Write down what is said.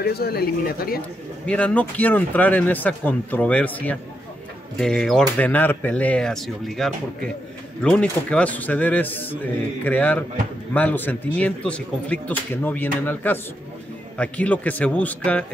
De la eliminatoria? Mira, no quiero entrar en esa controversia de ordenar peleas y obligar, porque lo único que va a suceder es crear malos sentimientos y conflictos que no vienen al caso. Aquí lo que se busca